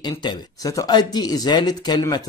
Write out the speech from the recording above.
انتبه، ستؤدي إزالة كلمة.